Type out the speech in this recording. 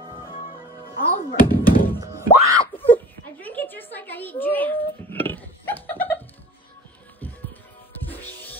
All right. I drink it just like I eat jam.